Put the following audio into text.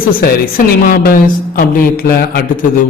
சரி, cinema bus அப்டேட்ல அடுத்தது.